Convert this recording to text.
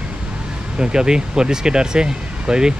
क्योंकि अभी पुलिस के डर से कोई भी।